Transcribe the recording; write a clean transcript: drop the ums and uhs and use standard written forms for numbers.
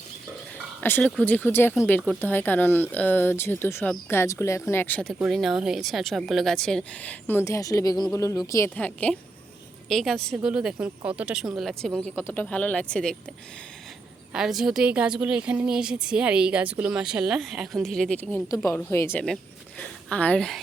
আসলে খুঁজে খুঁজে এখন বের করতে হয়, কারণ যেহেতু সব গাছগুলো এখন একসাথে করে নেওয়া হয়েছে আর সবগুলো গাছের মধ্যে আসলে বেগুনগুলো লুকিয়ে থাকে। এই গাছগুলো দেখুন কতটা সুন্দর লাগছে এবং কি কতটা ভালো লাগছে দেখতে। আর যেহেতু এই গাছগুলো এখানে নিয়ে এসেছি, আর এই গাছগুলো মাশাআল্লাহ এখন ধীরে ধীরে কিন্তু বড় হয়ে যাবে। আর